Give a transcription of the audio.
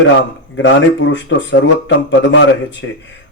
રામ, જ્ઞાની પુરુષ તો સર્વોત્તમ પદમાં રહે છે.